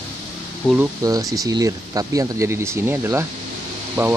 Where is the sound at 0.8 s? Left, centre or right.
Centre.